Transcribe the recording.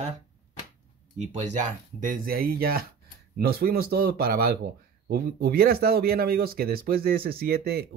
Y pues ya, desde ahí ya nos fuimos todo para abajo. Hubiera estado bien, amigos, que después de ese 7.